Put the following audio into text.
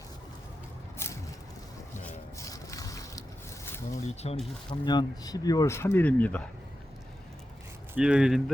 오늘 2023년 12월 3일입니다. 일요일인데.